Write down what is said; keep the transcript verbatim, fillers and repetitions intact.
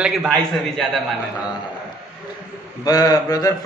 लेकिन भाई से भी ज्यादा माने। हाँ हाँ ब्रदर।